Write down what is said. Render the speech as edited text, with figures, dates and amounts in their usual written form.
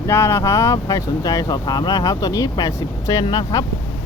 ได้นะครับ ใครสนใจสอบถามได้ครับ ตัวนี้ 80 เซนนะครับ